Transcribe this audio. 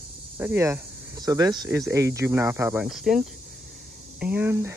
But yeah, so this is a juvenile Faveline stint, and